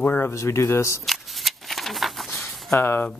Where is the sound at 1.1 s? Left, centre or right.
Centre.